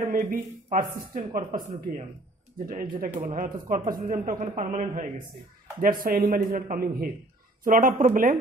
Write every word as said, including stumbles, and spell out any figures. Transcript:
May be persistent corpus luteum, যেটা যেটাকে বলা হয়, অর্থাৎ কর্পাস লুটিয়ামটা ওখানে পার্মানেন্ট হয়ে গেছে। That's why animal is not coming heat. So lot of problem.